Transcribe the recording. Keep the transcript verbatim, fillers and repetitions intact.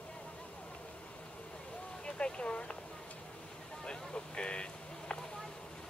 了解、行きます。はい、オッケー。